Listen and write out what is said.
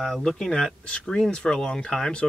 looking at screens for a long time. So